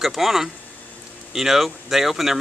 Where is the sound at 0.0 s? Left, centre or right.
Centre.